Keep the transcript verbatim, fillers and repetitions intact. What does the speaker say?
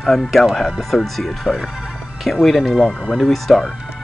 I'm Galahad, the third seeded fighter. Can't wait any longer. When do we start?